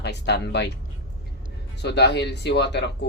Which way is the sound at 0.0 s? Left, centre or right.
Left.